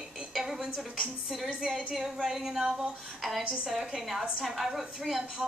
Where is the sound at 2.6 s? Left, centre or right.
Right.